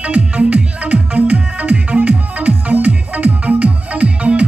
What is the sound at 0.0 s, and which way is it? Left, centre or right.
Music, right.